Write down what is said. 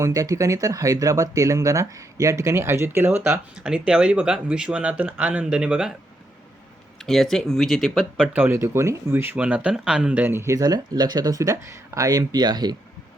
कोणत्या ठिकाणी? तर हैदराबाद, तेलंगणा या ठिकाणी आयोजित केला होता. आणि त्यावेळी बघा विश्वनाथन आनंदने बघा याचे विजेतेपद पटकावले होते. कोणी? विश्वनाथन आनंद यांनी. हे झालं, लक्षात असू द्या, IMP आहे.